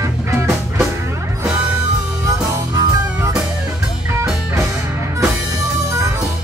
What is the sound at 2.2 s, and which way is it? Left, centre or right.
Music, right.